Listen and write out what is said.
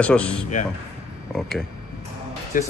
Pesos. Yeah. Oh, okay.